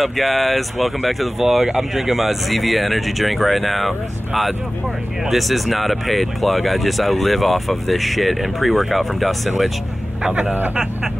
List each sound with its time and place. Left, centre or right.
0.0 s speech: centre
10.2 s a man's voice: right